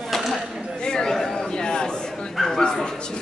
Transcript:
There you go. Yes, good boy.